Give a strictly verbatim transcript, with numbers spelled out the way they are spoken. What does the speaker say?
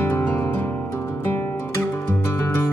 (no speech)